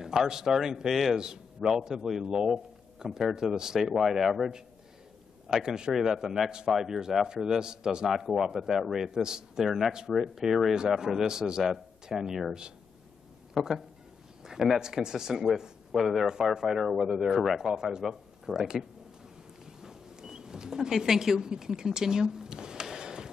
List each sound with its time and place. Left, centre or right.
0.0 s a man's voice: centre
5.5 s a man's voice: centre
13.6 s a man's voice: centre
14.4 s a sound: centre
14.8 s a man's voice: centre
17.7 s a man's voice: centre
19.6 s a sound: centre